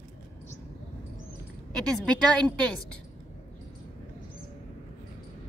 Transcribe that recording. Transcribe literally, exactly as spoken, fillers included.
It is bitter in taste.